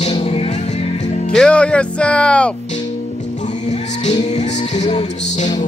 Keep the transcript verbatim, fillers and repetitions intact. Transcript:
Kill yourself! Please, please kill yourself.